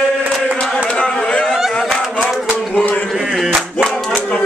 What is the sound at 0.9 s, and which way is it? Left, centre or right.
Speech, centre.